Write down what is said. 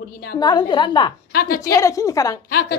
Na rantse da Allah. Haka ce. Ke da kin yi kaɗan. Haka.